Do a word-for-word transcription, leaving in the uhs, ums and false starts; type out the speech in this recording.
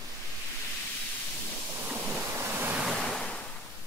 (no speech)